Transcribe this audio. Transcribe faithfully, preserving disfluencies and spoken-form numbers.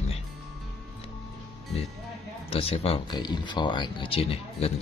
Này. Để ta sẽ vào cái info ảnh ở trên này gần.